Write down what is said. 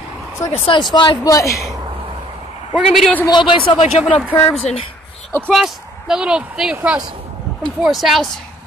It's like a size 5, but we're gonna be doing some rollerblade stuff like jumping up curbs and across that little thing across from Forrest's house.